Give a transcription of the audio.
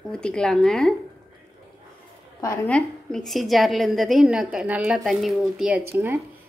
ஊற்றிக்கலாங்க. பாருங்கள், மிக்சி ஜாரில் இருந்ததையும் இன்னும் நல்லா தண்ணி ஊற்றியாச்சுங்க.